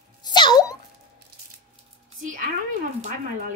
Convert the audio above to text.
So? See, I don't even bite my lollipop.